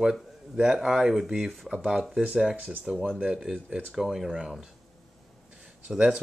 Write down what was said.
What that eye would be about this axis, the one that it's going around. So that's